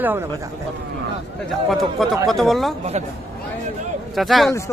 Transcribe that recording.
কত কত কত বললো চাচা?